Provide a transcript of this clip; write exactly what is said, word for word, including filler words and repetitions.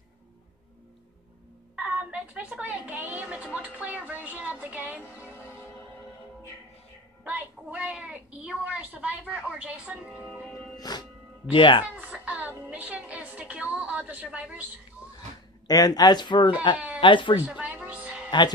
Um, it's basically a game. It's a multiplayer version of the game. Like, where you are a survivor or Jason. Yeah. Jason's uh, mission is to kill all the survivors. And as for, as And the for, survivors. as